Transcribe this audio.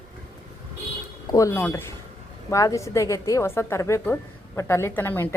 ಕೋಲ್ ನೋಡ್ರಿ, ಭಾಳ ದಿವ್ಸದಾಗೈತಿ, ಹೊಸ ತರಬೇಕು. ಬಟ್ ಅಲ್ಲಿ ತನಕ ಮೇಂಟೈನ್.